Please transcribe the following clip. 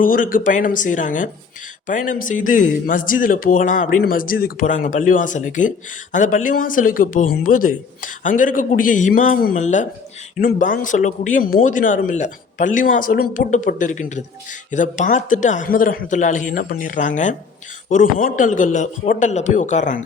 ஊருக்கு பயணம் செய்கிறாங்க. பயணம் செய்து மஸ்ஜிதில் போகலாம் அப்படின்னு மஸ்ஜிதுக்கு போகிறாங்க, பள்ளிவாசலுக்கு. அந்த பள்ளிவாசலுக்கு போகும்போது அங்கே இருக்கக்கூடிய இமாமும் அல்ல, இன்னும் பாங் சொல்லக்கூடிய மோதினாரும் இல்லை, பள்ளிவாசலும் பூட்டப்பட்டு இருக்கின்றது. இதை பார்த்துட்டு அஹ்மது ரஹ்மத்துல்லாஹி அலைஹி என்ன பண்ணிடுறாங்க, ஒரு ஹோட்டலில் போய் உட்கார்றாங்க.